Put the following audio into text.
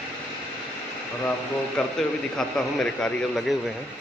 और आपको करते हुए भी दिखाता हूँ, मेरे कारीगर लगे हुए हैं।